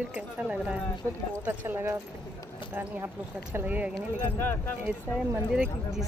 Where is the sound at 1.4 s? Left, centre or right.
Right.